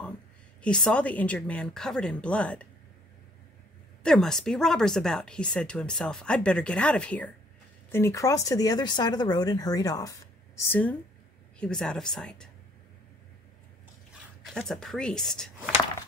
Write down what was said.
He saw the injured man covered in blood. "There must be robbers about," he said to himself. "I'd better get out of here." Then he crossed to the other side of the road and hurried off. Soon he was out of sight. That's a priest.